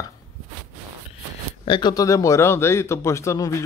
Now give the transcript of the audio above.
É que eu tô demorando aí, tô postando um vídeo.